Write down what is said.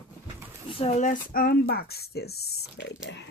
So let's unbox this baby.